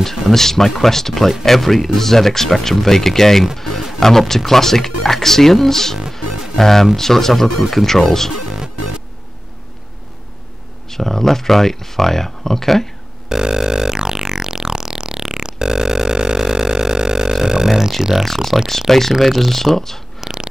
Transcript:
And this is my quest to play every ZX Spectrum Vega game. I'm up to classic Axions, so let's have a look at the controls. So left, right, fire. Okay. So I've got my energy there, so it's like Space Invaders of sorts.